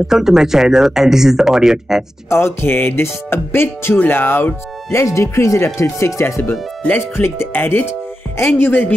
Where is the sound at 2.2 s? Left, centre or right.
Left.